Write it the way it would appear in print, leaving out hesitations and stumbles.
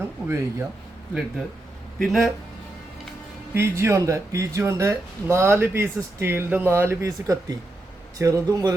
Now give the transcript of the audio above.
ഉപയോഗിക്കാം ലിഡ്. പിന്നെ പിജിയോന്റെ 4 പീസ് സ്റ്റീലിന്റെ 4 പീസ് കത്തി, ചെറുതും വലുതും.